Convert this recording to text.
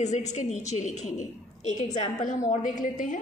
Digits के नीचे लिखेंगे। एक एग्जाम्पल हम और देख लेते हैं।